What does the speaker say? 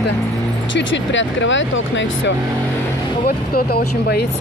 Чуть-чуть приоткрывает окна и все. Вот кто-то очень боится.